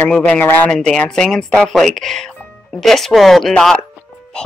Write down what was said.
Moving around and dancing and stuff, like this will not